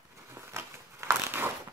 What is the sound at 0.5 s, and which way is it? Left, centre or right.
Crumpling, right.